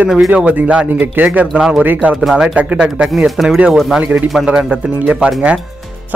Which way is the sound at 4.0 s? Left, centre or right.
Right.